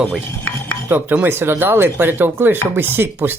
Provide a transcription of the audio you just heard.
Робить. Тобто ми сюди дали, перетовкли, щоб сік пустив.